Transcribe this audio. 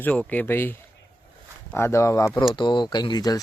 જો કે ભાઈ આ દવા વાપરો તો કંઈક રિઝલ્ટ.